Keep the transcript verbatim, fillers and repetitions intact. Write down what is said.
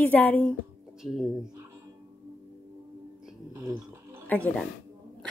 Cheese, Daddy. Cheese. Cheese. Okay, done.